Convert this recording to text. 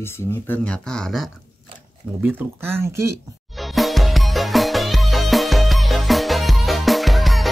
Di sini ternyata ada mobil truk tangki.